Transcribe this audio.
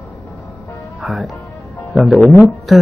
はい。なんで、思ったよ